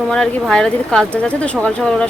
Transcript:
তোমার আর কি ভাইরা যদি কাজ টাজ আছে তো সকাল সকাল ওরা।